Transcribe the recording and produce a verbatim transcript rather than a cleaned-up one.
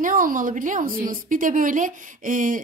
Ne olmalı biliyor musunuz? Bir de böyle e,